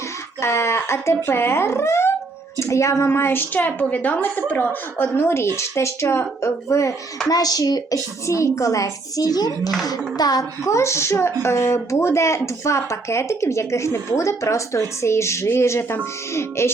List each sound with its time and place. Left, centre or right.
0.4 s a woman's voice: left
7.3 s a woman's voice: left
10.7 s speech: left